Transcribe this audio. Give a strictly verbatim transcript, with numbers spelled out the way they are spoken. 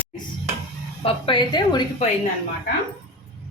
పప్పు అయితే ఉడికిపోయింది అనమాట.